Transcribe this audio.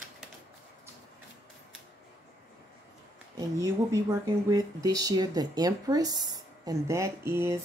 And you will be working with this year the Empress, and that is